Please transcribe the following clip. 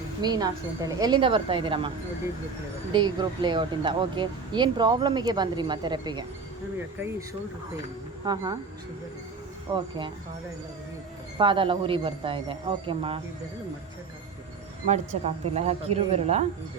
ಮೀನಾಕ್ಷಿ ಅಂತೇಳಿ. ಎಲ್ಲಿಂದ ಬರ್ತಾ ಇದ್ದೀರಮ್ಮ? D group. D group ಲೇಔಟಿಂದ. Okay, ಏನು ಪ್ರಾಬ್ಲಮಿಗೆ ಬಂದ್ರಿಮ್ಮ ಥೆರಪಿಗೆ? ನನಗೆ ಕೈ ಶೋಲ್ಡ್ರ್ ಪೇನ್. ಹಾಂ ಹಾಂ ಶುಗರ್. ಪಾದ ಎಲ್ಲ ಉರಿಯುತ್ತೆ. ಪಾದ ಎಲ್ಲ ಉರಿ ಬರ್ತಾ ಇದೆ. ಓಕೆ ಅಮ್ಮ. ಈ ಬೆರಳು ಮಡ್ಚಕ್ಕಾಗ್ತಿಲ್ಲ. ಮಡ್ಚಕ್ಕಾಗ್ತಿಲ್ಲ. ಕಿರು ಬೆರಳ?